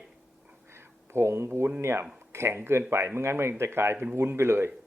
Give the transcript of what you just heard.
ผงวุ้นเนี่ยแข็งเกินไปไม่งั้นมันจะกลายเป็นวุ้นไปเลย